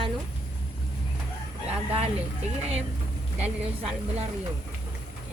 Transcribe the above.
Ano? Gagalit. Sige, eh. Dali na sa albularyo.